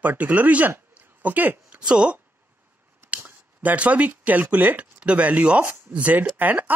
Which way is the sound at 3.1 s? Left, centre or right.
Right.